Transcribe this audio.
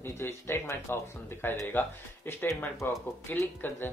नीचे स्टेटमेंट का ऑप्शन दिखाई देगा, स्टेटमेंट पर आपको क्लिक कर देना।